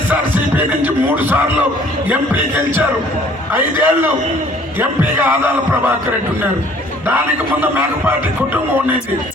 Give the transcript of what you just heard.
వైఎస్ఆర్సీపీ నుంచి 3 సార్లు ఎంపీ గెలిచారు. 5 ఏళ్లు ఎంపీగా ఆదాల ప్రభాకర్ రెడ్డి ఉన్నారు. దానికి ముందు మేకపాటి కుటుంబం ఉండింది.